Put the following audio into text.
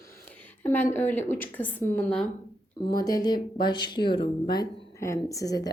Hemen öyle uç kısmına modeli başlıyorum ben. Hem size de